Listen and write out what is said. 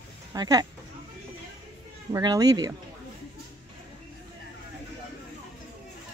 Okay. We're going to leave you.